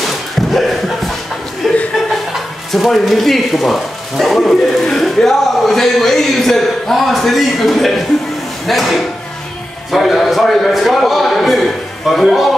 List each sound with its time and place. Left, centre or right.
0.0 s a sound: centre
1.6 s chuckle: centre
2.7 s speech: centre